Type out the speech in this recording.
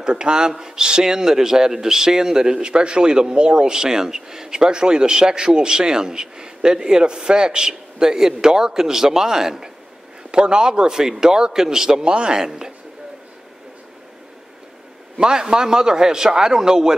Time, sin that is added to sin, that is, especially the moral sins, especially the sexual sins, that it affects, it darkens the mind. Pornography darkens the mind. My mother has, I don't know what